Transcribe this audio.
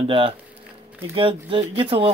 And it gets a little.